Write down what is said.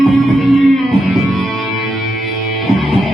(no speech)